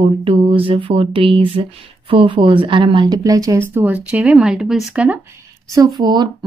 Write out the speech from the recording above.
Twos, 4 threes, 4 fours అలా multiply చేస్తూ వచ్చేవే మల్టిపుల్స్ కదా. సో 4.